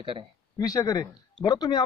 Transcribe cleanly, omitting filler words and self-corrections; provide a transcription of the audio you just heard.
एकर आहे. 20 एकर आहे. बरं, तुम्ही.